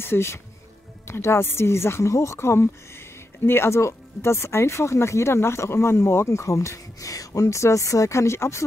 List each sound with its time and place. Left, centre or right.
0.0 s speech: left